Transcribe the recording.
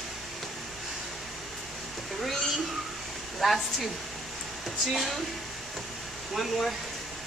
3, last 2, 2, 1 more.